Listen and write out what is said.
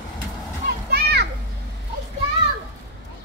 Hey, down! Hey, down!